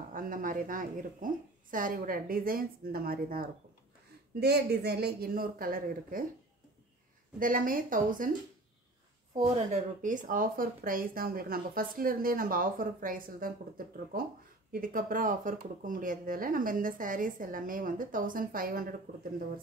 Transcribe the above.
அந்த மாதிரி தான் இருக்கும். சாரியோட டிசைன்ஸ் இந்த மாதிரி தான் இருக்கும். இதே டிசைனில் இன்னொரு கலர் இருக்குது. இதெல்லாமே 1400 rupees offer price தான் உங்களுக்கு. நம்ம ஃபஸ்ட்லேருந்தே நம்ம ஆஃபர் ப்ரைஸில் தான் கொடுத்துட்ருக்கோம். இதுக்கப்புறம் ஆஃபர் கொடுக்க முடியாததில் நம்ம இந்த சாரீஸ் எல்லாமே வந்து 1500 கொடுத்துருந்த ஒரு.